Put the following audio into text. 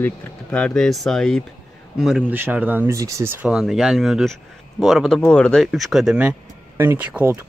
Elektrikli perdeye sahip. Umarım dışarıdan müzik sesi falan da gelmiyordur. Bu arabada bu arada 3 kademe ön iki koltuk.